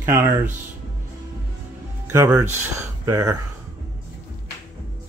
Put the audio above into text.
Counters, cupboards, bare.